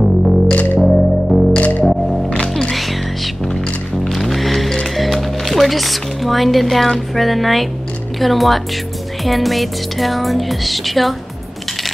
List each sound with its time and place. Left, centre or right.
0.0 s music: centre
1.6 s music: left
2.4 s music: centre
4.0 s music: centre